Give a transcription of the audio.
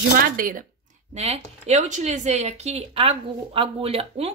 De madeira, né? Eu utilizei aqui a agulha 1.